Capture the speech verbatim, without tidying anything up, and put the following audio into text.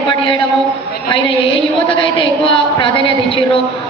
ఏర్పాటు చేయడము, ఆయన ఏ యువతకైతే ఎక్కువ ప్రాధాన్యత ఇచ్చిర్రో.